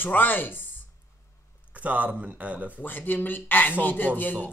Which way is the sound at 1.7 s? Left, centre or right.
Right.